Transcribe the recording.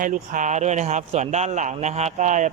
ให้ลูกค้าด้วยนะครับ ส่วนด้านหลังนะฮะก็จะ